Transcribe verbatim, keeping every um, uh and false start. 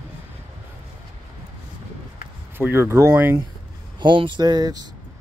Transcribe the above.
For your growing homesteads.